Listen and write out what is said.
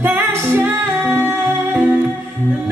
Passion.